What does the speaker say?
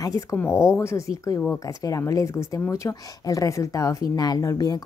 Como ojos, hocico y boca. Esperamos les guste mucho el resultado final. No olviden